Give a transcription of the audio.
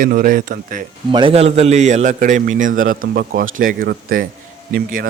150ಅಂತೆ. ಮಳೆಗಾಲದಲ್ಲಿ ಎಲ್ಲ ಕಡೆ ಮೀನಿನ ದರ ತುಂಬ ಕಾಸ್ಟ್ಲಿ ಆಗಿರುತ್ತೆ. ನಿಮ್ಗೆ.